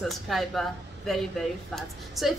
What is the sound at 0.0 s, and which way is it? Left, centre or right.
A woman's voice, centre.